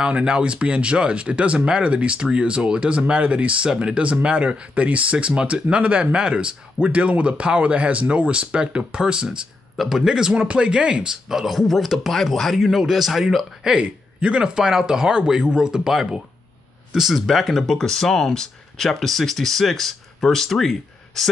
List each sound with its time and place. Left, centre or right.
0.0 s speech: centre
9.8 s speech: centre
13.7 s speech: right; by 21.3 s centre